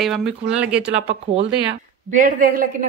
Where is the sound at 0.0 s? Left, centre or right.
Centre.